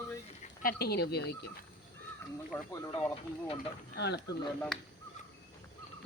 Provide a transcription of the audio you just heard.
കട്ടിങ്ങിന് ഉപയോഗിക്കും. ഒന്നും കുഴപ്പമില്ല, ഇവിടെ വളർത്തുന്നതുകൊണ്ട്. വളർത്തുന്നു. എല്ലാം.